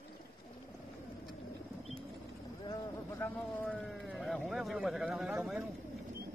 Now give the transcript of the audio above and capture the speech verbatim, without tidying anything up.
Sacando el Vaya juntos, chicos, para sacarle el menos.